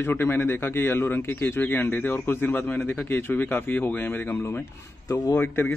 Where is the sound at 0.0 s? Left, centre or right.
Left.